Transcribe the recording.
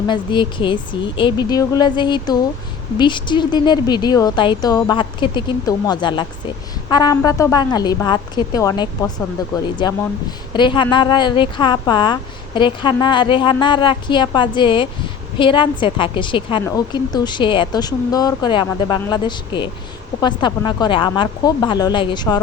মাছ দিয়ে খেয়েছি। এই ভিডিওগুলো যেহেতু বৃষ্টির দিনের ভিডিও, তাই তো ভাত খেতে কিন্তু মজা লাগছে। আর আমরা তো বাঙালি, ভাত খেতে অনেক পছন্দ করি। যেমন রেহানা রেখা আপা, রেহানা রাখি আপা যে ফেরান্সে থাকে, সেখানেও কিন্তু সে এত সুন্দর করে আমাদের বাংলাদেশকে উপস্থাপনা করে, আমার খুব ভালো লাগে।